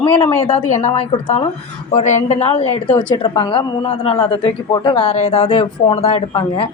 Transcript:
நம்ம ஏதாவது எண்ணெய் வாங்கி கொடுத்தாலும் ஒரு 2 நாள் எடுத்து வச்சிட்ருப்பாங்க. மூணாவது நாள் அதை தூக்கி போட்டு வேறு ஏதாவது ஃபோனை தான் எடுப்பாங்க.